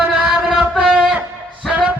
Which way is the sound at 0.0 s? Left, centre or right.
Centre.